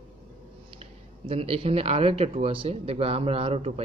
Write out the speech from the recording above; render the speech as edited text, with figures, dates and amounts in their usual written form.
দেন এখানে আরও একটা 2 আছে, দেখবে আমরা আরও 2 পাই।